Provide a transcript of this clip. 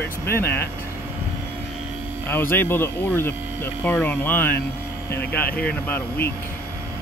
It's been at. I was able to order the part online, and it got here in about a week.